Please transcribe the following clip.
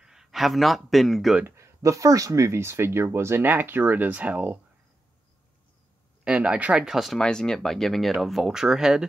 have not been good. The first movie's figure was inaccurate as hell, and I tried customizing it by giving it a vulture head.